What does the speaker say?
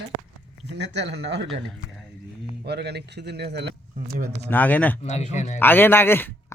Natural না organic? Organic শুধু natural. না আগে না, আগে না আগে।